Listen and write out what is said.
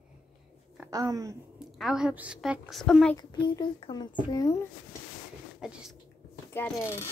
I'll have specs on my computer coming soon. I just gotta.